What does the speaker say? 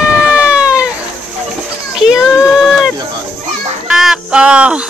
Cute! Oh.